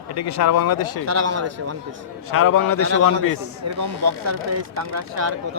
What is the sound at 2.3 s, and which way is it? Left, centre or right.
Speech, left.